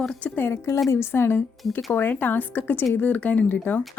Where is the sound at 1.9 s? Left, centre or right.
Left.